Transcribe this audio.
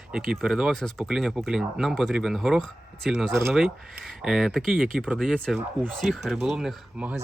Який передавався з покоління в покоління. Нам потрібен горох цільнозерновий, такий, який продається у всіх риболовних магазинах.